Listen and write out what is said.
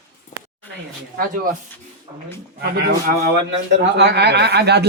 આ જો આ બધું આ અંદર આ ગાદલા.